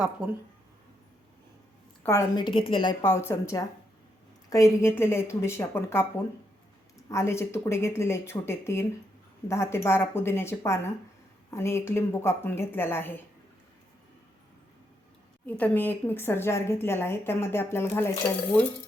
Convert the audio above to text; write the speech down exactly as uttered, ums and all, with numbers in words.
कापून, काळं मीठ घेतलेलं आहे पाव चमचा, कैरी घेतलेली आहे थोडीशी आपण कापून, आल्याचे तुकडे घेतलेले आहेत छोटे तीन, दहा ते बारा पुदिन्याचे पानं आणि एक लिंबू कापून घेतलेला आहे. इथं मी एक मिक्सर जार घेतलेला आहे, त्यामध्ये आपल्याला घालायचा आहे गूळ.